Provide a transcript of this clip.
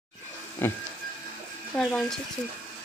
Ver ben çekeyim.